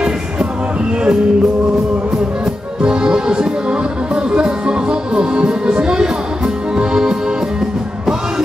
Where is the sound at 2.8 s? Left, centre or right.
Right.